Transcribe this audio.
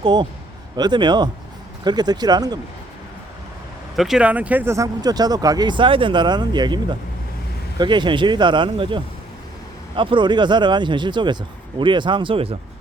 얻으며 그렇게 덕질하는 겁니다. 덕질하는 캐릭터 상품조차도 가격이 싸야 된다라는 얘기입니다. 그게 현실이다라는 거죠. 앞으로 우리가 살아가는 현실 속에서, 우리의 상황 속에서.